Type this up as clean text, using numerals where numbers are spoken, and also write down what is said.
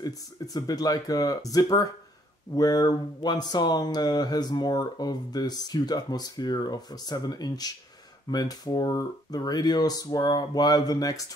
It's a bit like a zipper, where one song has more of this cute atmosphere of a 7-inch meant for the radios, while the next